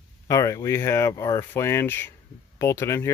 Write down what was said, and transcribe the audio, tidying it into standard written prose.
All right, we have our flange bolted in here.